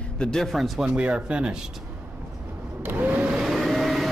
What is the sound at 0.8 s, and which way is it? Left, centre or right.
Speech, right.